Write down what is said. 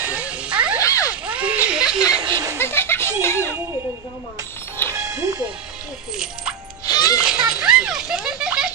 不能后悔的，你知道吗？如果不出来。